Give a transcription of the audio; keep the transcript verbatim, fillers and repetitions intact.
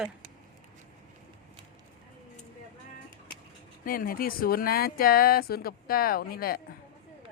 เน้นให้ที่ศูนย์นะจ้าศูนย์กับเก้านี่แหละ